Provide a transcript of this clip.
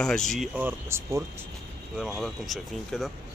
GR Sport زي ما حضراتكم شايفين كده.